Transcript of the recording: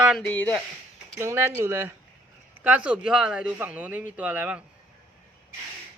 านดีด้วย ยังแน่นอยู่เลย การสูบยี่ห้ออะไรดูฝั่งนู้นนี่มีตัวอะไรบ้าง